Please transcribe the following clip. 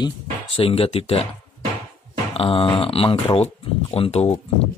sehingga tidak mengkerut untuk.